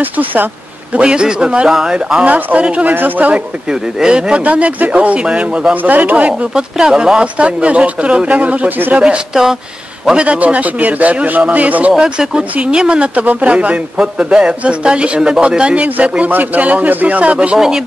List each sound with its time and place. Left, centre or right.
0.0 s speech: right
0.9 s a man's voice: centre
1.7 s speech: centre
2.0 s a man's voice: centre
2.2 s a man's voice: right
4.0 s a man's voice: centre
5.8 s speech: right
6.5 s a man's voice: centre; by 8.9 s right
8.9 s speech: centre
10.1 s a man's voice: right
12.0 s a man's voice: centre
17.6 s speech: centre